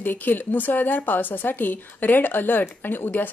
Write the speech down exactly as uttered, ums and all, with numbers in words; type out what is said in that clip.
देखील मुसळधार पावसासाठी red alert आणि उद्या.